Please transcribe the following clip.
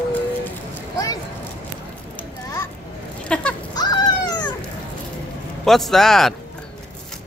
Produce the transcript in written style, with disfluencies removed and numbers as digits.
Where's that? Oh! What's that?